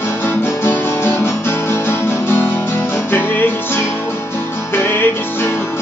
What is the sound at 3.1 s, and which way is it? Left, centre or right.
Music, left.